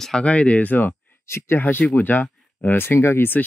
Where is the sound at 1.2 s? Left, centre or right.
Left.